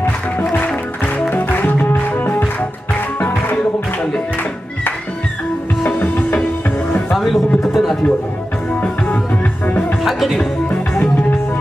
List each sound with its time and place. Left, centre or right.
0.5 s music: left
5.9 s music: left
7.2 s a sound: centre
8.8 s music: left
9.7 s music: left
10.0 s music: centre